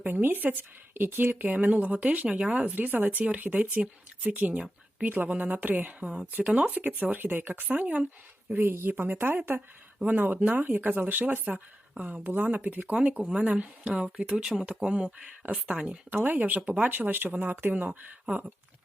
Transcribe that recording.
Місяць, і тільки минулого тижня я зрізала цій орхідейці цвітіння. Квітла вона на три цвітоносики, це орхідейка Ксаніон, ви її пам'ятаєте. Вона одна, яка залишилася, була на підвіконнику в мене в квітучому такому стані. Але я вже побачила, що вона активно